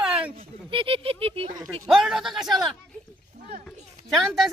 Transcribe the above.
ओरडतो कशाला? शांत.